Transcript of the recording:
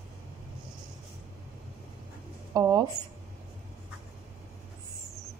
Of.